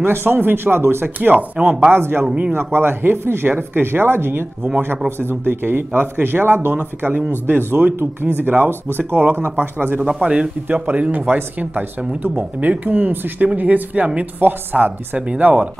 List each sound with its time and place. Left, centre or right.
0.0 s speech: right
1.3 s speech: right
1.9 s speech: right
10.2 s speech: right
10.7 s speech: right
14.4 s speech: right
15.1 s speech: right